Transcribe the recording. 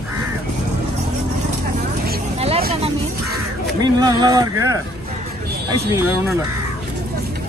நல்லா இருக்காண்ணா மீன்? மீன்லாம் நல்லா தான் இருக்கு. ஐஸ் மீன் வேறு ஒன்றும் இல்லை.